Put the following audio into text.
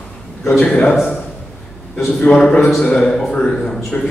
Go check it out. There's a few other products that I offer.